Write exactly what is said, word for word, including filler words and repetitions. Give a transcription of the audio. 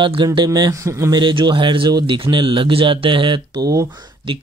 आध घंटे में मेरे जो हेयर्स है वो दिखने लग जाते हैं। तो दिख।